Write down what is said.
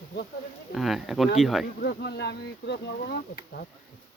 হ্যাঁ, এখন কি হয়?